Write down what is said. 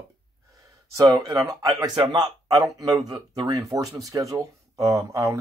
So, and like I said, I don't know the reinforcement schedule. I only